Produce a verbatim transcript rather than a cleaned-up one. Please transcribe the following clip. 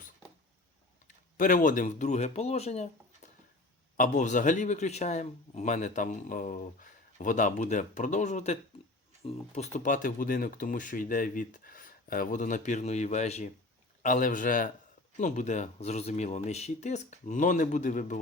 Переводимо в друге положення. Або взагалі виключаємо. У мене там о, вода буде продовжувати поступати в будинок, тому що йде від е, водонапірної вежі. Але вже, ну, буде зрозуміло нижчий тиск, але не буде вибивати.